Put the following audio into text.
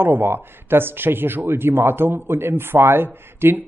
Das tschechische Ultimatum und empfahl, den